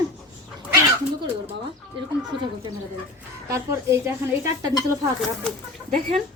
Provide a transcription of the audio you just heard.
সুন্দর করে ওর বাবা এরকম সোজা করে ক্যামেরা দেবে। তারপর এই যে এখন এই চারটা নিয়েছিল ফাহাদের আব্বু, দেখেন।